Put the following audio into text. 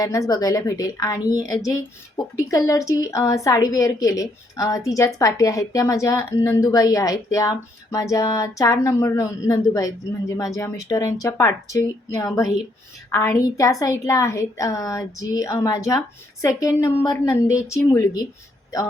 सगळ्यांनाच बघायला भेटेल. आणि जे पोपटी कलरची साडी वेअर केले, तिच्याच पाठी आहेत त्या माझ्या नंदुबाई आहेत. त्या माझ्या 4 नंबर नंदुबाई, म्हणजे माझ्या मिस्टरांच्या पाठची बहीण. आणि त्या साईडला आहेत जी माझ्या सेकंड नंबर नंदेची मुलगी.